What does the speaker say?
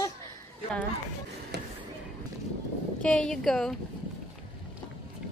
Okay, you go.